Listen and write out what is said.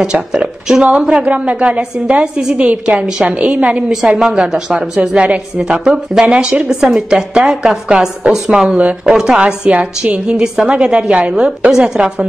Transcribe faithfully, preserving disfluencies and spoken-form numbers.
Çatdırıb. Jurnalın proqram məqaləsində "Sizi deyib gəlmişəm, ey mənim müsəlman qardaşlarım" sözləri əksini tapıb və nəşr qısa müddətdə Qafqaz, Osmanlı, Orta Asiya, Çin, Hindistana qədər yayılıb, öz ətrafında.